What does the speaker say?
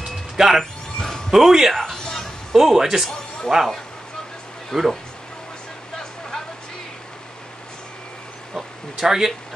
Got him. Booyah! Ooh, I just... Wow. Brutal. Oh, new target.